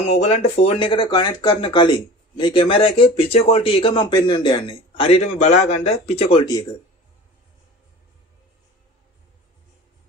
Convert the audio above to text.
මම ඔයගලන්ට ෆෝන් එකට කනෙක්ට් කරන කලින් මේ කැමරා එකේ පික්චර් ක්වොලිටි එක මම පෙන්වන්න යන්නේ. හරියටම බලා ගන්න පික්චර් ක්වොලිටි එක.